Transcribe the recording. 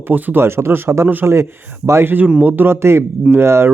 প্রস্তুত হয়। 1757 সালে 22শে জুন মধ্যরাতে।